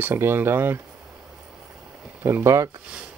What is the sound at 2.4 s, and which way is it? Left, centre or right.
Speech, right.